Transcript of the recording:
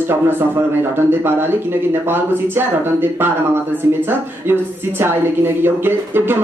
टप्न सफल भए रटन्ते पाराले, किनकि नेपालको शिक्षा रटन्ते पारामा मात्र सीमित छ। यो शिक्षा अहिले किनकि योग्य।